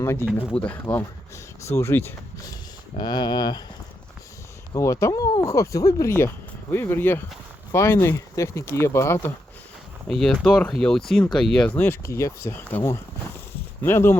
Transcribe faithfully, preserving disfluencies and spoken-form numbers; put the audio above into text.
Надійно буде вам служити. Е, от, тому, хлопці, вибір є. Вибір є файний, техніки є багато. Є торг, є оцінка, є знижки, є все. Тому, ну, я думаю,